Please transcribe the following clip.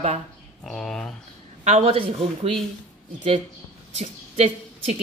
啊。哦。啊，我这是分开，这七。